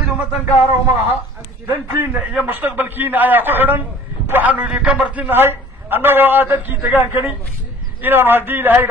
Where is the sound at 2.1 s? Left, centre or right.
Right.